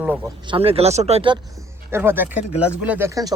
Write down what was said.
Logo, সামনে গ্লাসও টয়োটার। এরপর দেখেন গ্লাসগুলো দেখেন।